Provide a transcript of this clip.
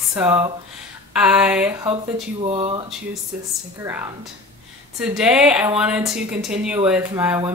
So I hope that you will choose to stick around. Today I wanted to continue with my